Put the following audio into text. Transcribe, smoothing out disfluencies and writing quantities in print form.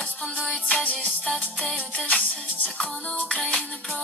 Кореспондується зі статтею 10 Закону України про.